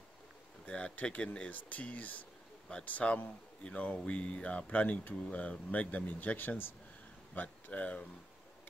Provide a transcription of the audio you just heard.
They are taken as teas, but some, we are planning to make them injections. But